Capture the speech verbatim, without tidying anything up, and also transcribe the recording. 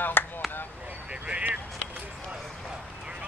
Come on now. Hey, right here.